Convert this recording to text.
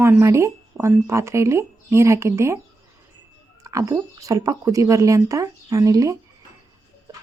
On ಮಾಡಿ ಒಂದು ಪಾತ್ರೆಯಲ್ಲಿ ನೀರು ಹಾಕಿದ್ದೆ. ಅದು ಸ್ವಲ್ಪ ಕುದಿ ಬರಲಿ ಅಂತ ನಾನಿಲ್ಲಿ.